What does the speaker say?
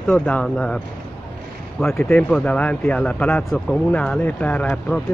Da qualche tempo davanti al palazzo comunale per protestare.